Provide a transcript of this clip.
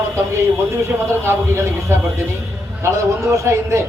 ತಮಗೆ ಈ ಒಂದು ವಿಷಯ ಮಾತ್ರ ಜ್ಞಾಪಕಗಳಿಗೆ ಇಷ್ಟಪಡ್ತೀನಿ. ಕಳೆದ ಒಂದು ವರ್ಷ ಹಿಂದೆ.